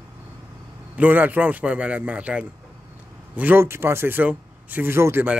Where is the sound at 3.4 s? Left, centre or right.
Right.